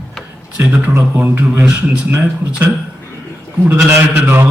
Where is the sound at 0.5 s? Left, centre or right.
Right.